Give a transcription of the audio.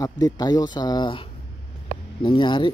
Update tayo sa nangyari.